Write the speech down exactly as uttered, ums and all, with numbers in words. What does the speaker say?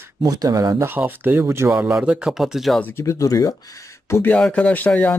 Muhtemelen de haftayı bu civarlarda kapatacağız gibi duruyor. Bu bir arkadaşlar yani.